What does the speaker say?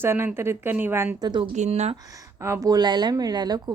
दिवसानंतर इतकं निवांत दोघींना बोलायला मिळालं खूप.